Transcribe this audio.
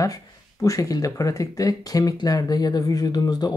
Bu şekilde pratikte kemiklerde ya da vücudumuzda.